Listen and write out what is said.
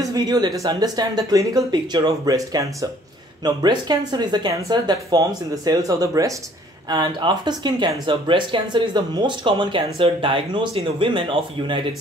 This video, let us understand the clinical picture of breast cancer. Now, breast cancer is a cancer that forms in the cells of the breast, and after skin cancer, breast cancer is the most common cancer diagnosed in the women of United